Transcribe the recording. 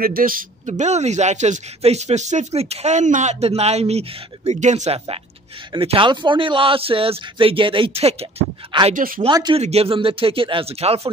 Disabilities Act says they specifically cannot deny me against that fact. And the California law says they get a ticket. I just want you to give them the ticket as the California.